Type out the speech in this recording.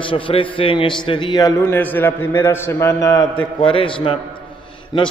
Nos ofrece en este día, lunes de la primera semana de Cuaresma, nos